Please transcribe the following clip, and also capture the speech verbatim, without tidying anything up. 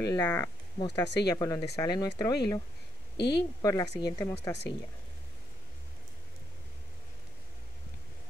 La mostacilla por donde sale nuestro hilo y por la siguiente mostacilla.